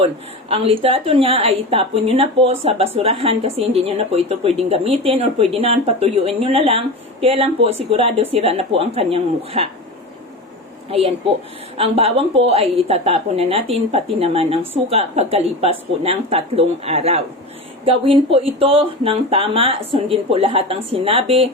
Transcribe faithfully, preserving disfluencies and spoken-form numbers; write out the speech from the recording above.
Ang litrato niya ay itapon nyo na po sa basurahan kasi hindi nyo na po ito pwedeng gamitin or pwede na patuyuin nyo na lang. Kaya lang po sigurado sira na po ang kanyang mukha. Ayan po. Ang bawang po ay itatapon na natin, pati naman ang suka pagkalipas po ng tatlong araw. Gawin po ito ng tama, sundin po lahat ang sinabi.